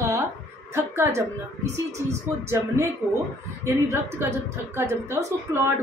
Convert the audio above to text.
का थक्का जमना, किसी चीज़ को जमने को, यानी रक्त का जब थक्का जमता है उसको क्लॉट।